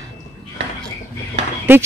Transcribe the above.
Tí.